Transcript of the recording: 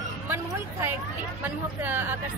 मनमोहित था, एक्चुअली मनमोहक आकर्षक।